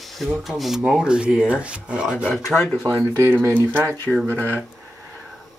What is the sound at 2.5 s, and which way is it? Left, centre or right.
Speech, centre.